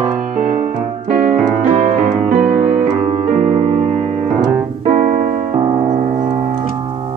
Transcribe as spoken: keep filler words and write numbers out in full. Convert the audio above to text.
(no speech)